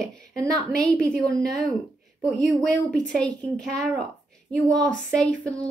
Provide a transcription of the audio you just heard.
And that may be the unknown, but you will be taken care of. You are safe and